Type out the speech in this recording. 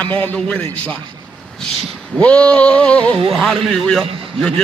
I'm on the winning side. Whoa, hallelujah. You get